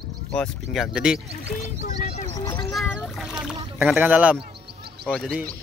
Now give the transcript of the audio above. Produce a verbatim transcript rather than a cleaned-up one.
Oh, sepinggang. Jadi tengah-tengah dalam. Oh, jadi.